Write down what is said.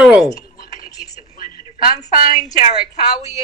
I'm fine, Derek. How are you?